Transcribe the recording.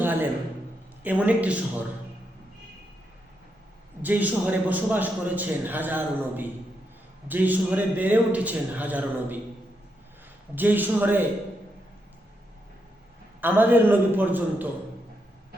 Jerusalem এমন একটি শহর, যেই শহরে বসবাস করেছেন হাজারো নবী, যেই শহরে বেড়ে উঠেছেন হাজারো নবী, যেই শহরে আমাদের নবী পর্যন্ত।